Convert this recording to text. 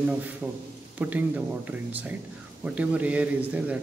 Of putting the water inside, whatever air is there, that.